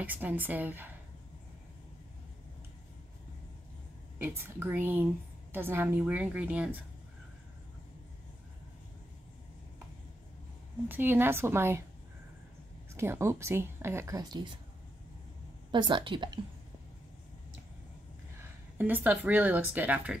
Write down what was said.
Expensive. It's green, doesn't have any weird ingredients. See, and that's what my skin, oopsie, I got crusties. But it's not too bad. And this stuff really looks good after.